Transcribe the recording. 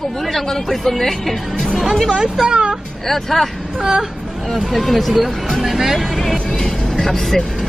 문을 잠가놓고 있었네. 언니 맛있어. 야, 자. 이렇게 마시고요. 네네. 값세.